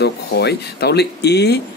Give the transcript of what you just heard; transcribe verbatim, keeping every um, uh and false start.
হয়, তাহলে এ।